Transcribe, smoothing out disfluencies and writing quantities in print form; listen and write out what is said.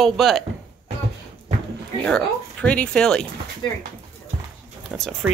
Whole butt. You're a pretty filly. Very. That's a free.